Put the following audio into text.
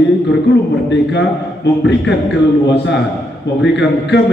Kurikulum Merdeka memberikan keleluasaan, memberikan.